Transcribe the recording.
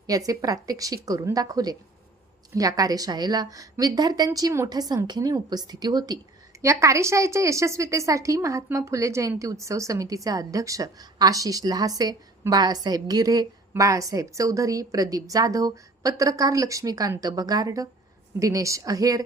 याचे प्रात्यक्षिक करून दाखवले. या कार्यशाळेला विद्यार्थ्यांची मोठ्या संख्येने उपस्थिती होती. या कार्यशाळेच्या यशस्वीतेसाठी महात्मा फुले जयंती उत्सव समितीचे अध्यक्ष आशिष लहासे, बाळासाहेब गिऱ्हे, बाळासाहेब चौधरी, प्रदीप जाधव, पत्रकार लक्ष्मीकांत बगार्ड, दिनेश अहेर.